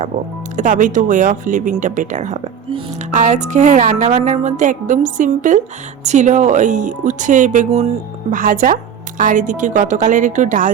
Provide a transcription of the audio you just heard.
তবেই তো way of লিভিংটা better হবে। আর আজকে রান্নাবান্নার মধ্যে একদম সিম্পল ছিল ওই উচ্ছে বেগুন ভাজা, আর এদিকে গতকালের একটু ডাল।